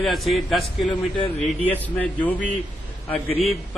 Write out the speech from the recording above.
से 10 kilometre radius में जो भी गरीब।